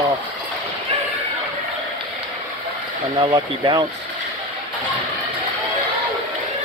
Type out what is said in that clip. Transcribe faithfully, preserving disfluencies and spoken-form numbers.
On that lucky bounce.